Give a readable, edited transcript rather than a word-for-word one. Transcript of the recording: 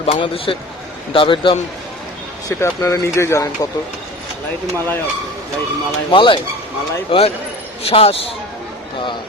বাংলাদেশে ডাবের দাম সেটা আপনারা নিজেই জানেন কত। লাইট মালাই আছে, লাইট মালাই। মালাই? মালাই। শ্বাস। হ্যাঁ।